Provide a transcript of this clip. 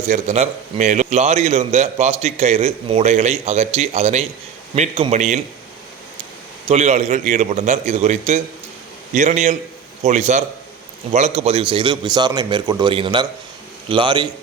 சேர்த்தனர். மேலும் லாரியில் இருந்த பிளாஸ்டிக் கயிறு மூடைகளை அகற்றி அதனை மீட்கும் பணியில் தொழிலாளிகள் ஈடுபட்டனர். இதுகுறித்து இரணியல் போலீசார் வழக்கு பதிவு செய்து விசாரணை மேற்கொண்டு வருகின்றனர். லாரி.